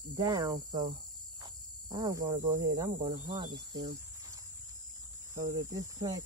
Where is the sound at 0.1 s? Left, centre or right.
Centre.